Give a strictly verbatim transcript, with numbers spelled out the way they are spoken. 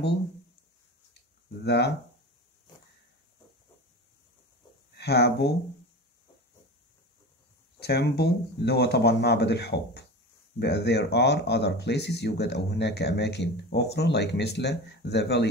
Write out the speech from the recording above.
The Habbo Temple اللي هو طبعا معبد الحب. بقى there are other places، يوجد أو هناك أماكن أخرى، like مثل the Valley.